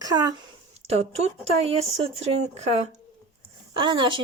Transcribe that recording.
To tutaj jest cytrynka, ale na razie.